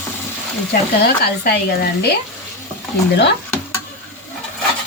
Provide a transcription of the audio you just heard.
చక్కగా కలిసాయి కదండి. ఇందులో.